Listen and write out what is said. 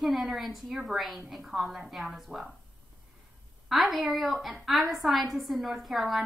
Can enter into your brain and calm that down as well. I'm Aeriol, and I'm a scientist in North Carolina.